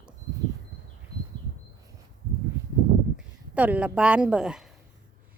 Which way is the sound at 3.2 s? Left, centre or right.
Centre.